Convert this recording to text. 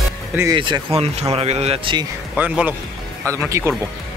Anyways, এখন আমরা বেরোতে যাচ্ছি। অয়ন বলো, আজ আমরা কী করবো?